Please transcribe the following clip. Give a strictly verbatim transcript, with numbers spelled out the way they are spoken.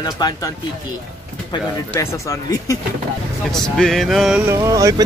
Ano, Panton Tiki. five hundred pesos only. It's been a long... Ay,